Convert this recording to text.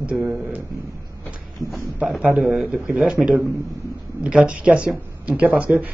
Pas de privilège, mais de gratification. Okay? Parce que